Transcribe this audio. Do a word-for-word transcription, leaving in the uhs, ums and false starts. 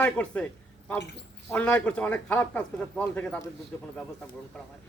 করছে, অন্যায় করছে, অনেক খারাপ কাজ করছে, দল থেকে তাদের বিরুদ্ধে কোনো ব্যবস্থা গ্রহণ করা হয়।